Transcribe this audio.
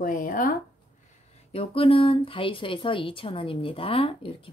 거예요. 요 끈은 다이소에서 2,000원입니다. 이렇게.